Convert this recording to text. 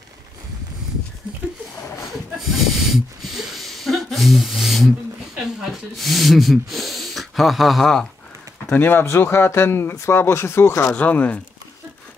Ha, ha, ha. To nie ma brzucha, ten słabo się słucha, żony.